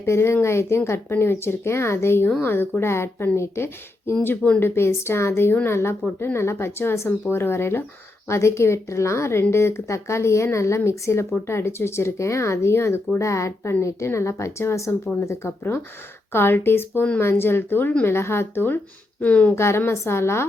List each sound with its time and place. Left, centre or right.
0.0 s speech: left
19.2 s speech: centre
19.5 s speech: left